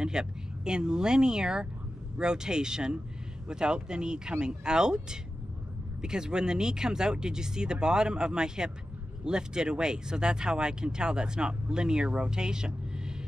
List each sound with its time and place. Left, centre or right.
0.0 s speech: centre